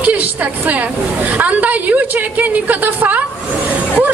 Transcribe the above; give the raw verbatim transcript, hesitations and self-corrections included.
Kishte kthim. Andaj ju që e keni këtë fat, kur